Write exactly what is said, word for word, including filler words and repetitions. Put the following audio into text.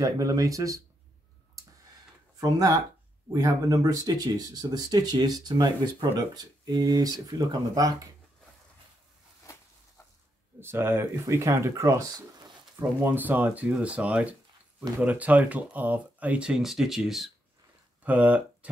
Millimeters. From that, we have a number of stitches. So the stitches to make this product is, if you look on the back, so if we count across from one side to the other side, we've got a total of eighteen stitches per